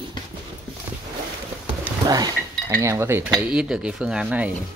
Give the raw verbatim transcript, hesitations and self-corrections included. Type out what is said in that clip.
Đây, anh em có thể thấy ít được cái phương án này.